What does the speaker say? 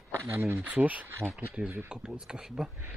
Mamy im cóż. O, tutaj jest Wielkopolska chyba.